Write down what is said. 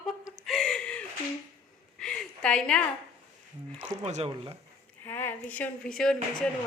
তাই না? খুব মজা বললা। হ্যাঁ, ভীষণ ভীষণ ভীষণ।